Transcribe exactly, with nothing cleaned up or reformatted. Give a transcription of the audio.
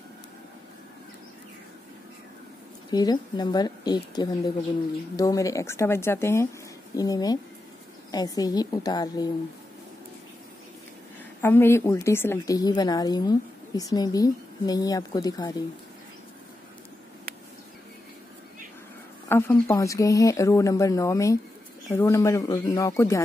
फिर नंबर एक के फंदे को बुनूंगी। दो मेरे एक्स्ट्रा बच जाते हैं, इन्हें मैं ऐसे ही उतार रही हूँ। अब मेरी उल्टी से उल्टी ही बना रही हूँ, इसमें भी नहीं आपको दिखा रही हूँ। अब हम पहुंच गए हैं रो नंबर नौ में। रो नंबर नौ को ध्यान।